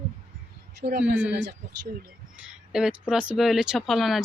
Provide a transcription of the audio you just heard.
Şura kazılacak bak şöyle. Evet, burası böyle çapalanacak.